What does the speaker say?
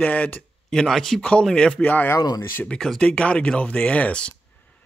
That, you know, I keep calling the FBI out on this shit because they got to get off their ass.